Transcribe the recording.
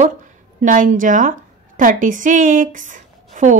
9 जा 36, 4।